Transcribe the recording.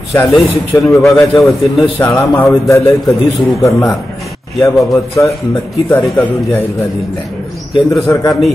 शालेय शिक्षण विभागाच्या वतीनं शाळा महाविद्यालय कधी सुरू करणार याबाबतचा नक्की तारीख अजून जाहीर झालेली नाही. केंद्र सरकारने.